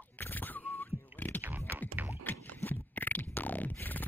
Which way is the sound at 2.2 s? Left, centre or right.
Left.